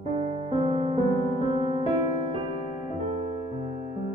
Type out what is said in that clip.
(no speech)